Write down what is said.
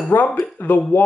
Rub the